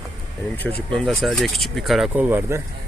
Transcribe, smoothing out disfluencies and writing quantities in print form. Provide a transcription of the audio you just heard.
Benim çocukluğumda sadece küçük bir karakol vardı.